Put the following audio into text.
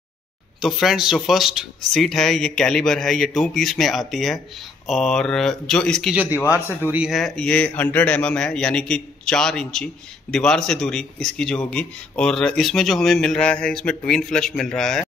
तो फ्रेंड्स, जो first seat है ये कैलिबर है, ये 2 पीस में आती है और जो इसकी जो दीवार से दूरी है ये 100 mm है, यानी कि 4 इंची दीवार से दूरी इसकी जो होगी। और इसमें जो हमें मिल रहा है इसमें ट्विन फ्लश मिल रहा है।